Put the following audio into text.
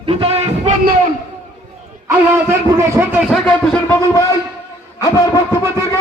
হৃদয়ের স্পন্দন আল্লাহ সর্দার শেখ হোসেন বকুল ভাই, আমার বক্তব্য।